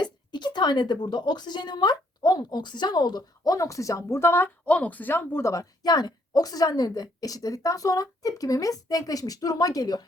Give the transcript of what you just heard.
2 tane de burada oksijenim var. 10 oksijen oldu. 10 oksijen burada var. 10 oksijen burada var. Yani oksijenleri de eşitledikten sonra tepkimemiz denkleşmiş duruma geliyor.